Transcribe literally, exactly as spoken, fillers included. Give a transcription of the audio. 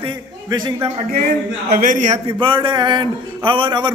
Wishing them again a very happy birthday and our our.